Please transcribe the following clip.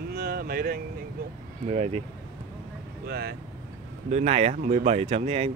Mấy đây anh Dũng? 17 gì? Đôi này. Đôi này á, 17 chấm thì anh.